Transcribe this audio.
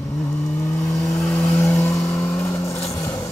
(no speech)